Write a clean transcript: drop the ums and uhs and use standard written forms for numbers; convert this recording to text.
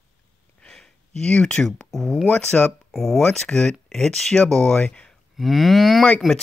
YouTube, what's up? What's good? It's your boy, Mike.